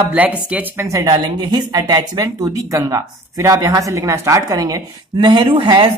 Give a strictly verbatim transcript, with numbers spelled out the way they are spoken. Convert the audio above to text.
Black sketch pen से डालेंगे his attachment to the Ganga. फिर आप यहां से लिखना स्टार्ट करेंगे, नेहरू हैज।